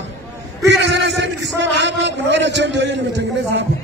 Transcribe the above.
Bila sana sasa nikisimama hapa, unaona choo ndio hiyo nimetengeneza hapa.